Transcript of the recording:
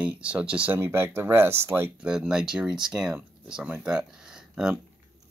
So just send me back the rest, like the Nigerian scam or something like that.